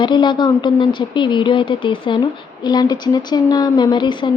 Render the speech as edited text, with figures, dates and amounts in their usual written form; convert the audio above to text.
మెమరీలాగా ఉంటుందని చెప్పి ఈ వీడియో అయితే తీశాను. ఇలాంటి చిన్న చిన్న మెమరీస్.